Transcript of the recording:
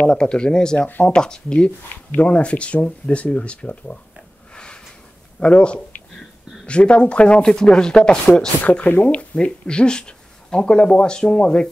Dans la pathogenèse et en particulier dans l'infection des cellules respiratoires. Alors, je ne vais pas vous présenter tous les résultats parce que c'est très très long, mais juste en collaboration avec